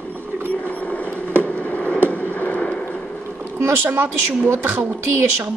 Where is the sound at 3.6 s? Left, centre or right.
Right.